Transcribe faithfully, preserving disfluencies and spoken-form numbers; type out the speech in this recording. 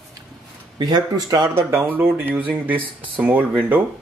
We have to start the download using this small window.